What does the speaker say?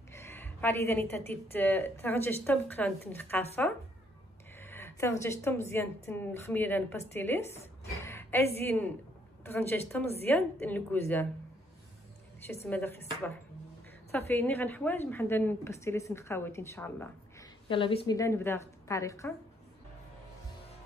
غادي ثاني تاتيت تغنجاج تمقرانت القافه، تغنجاج تمزيان الخميره الباستيليس، ازين تغنجاج تمزيان الكوزه شي اسمها داخل الصباح. صافي ني غنحوايج محندن باستيليس نخاويت ان شاء الله. يلا بسم الله نبدا الطريقة.